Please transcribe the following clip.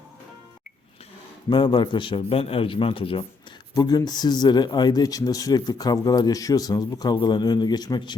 Merhaba arkadaşlar, ben Ercüment Hocam. Bugün sizlere aile içinde sürekli kavgalar yaşıyorsanız bu kavgaların önüne geçmek için